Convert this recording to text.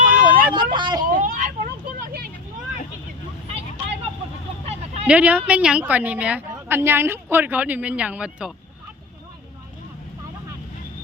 เดี๋ยวเดี๋ยวแม่นหยังก่อนนี่แม่อันยางน้ำกรดเขานี่แม่นหยังวะโถ